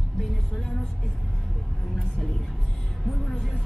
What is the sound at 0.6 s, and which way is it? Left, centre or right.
Vehicle, centre.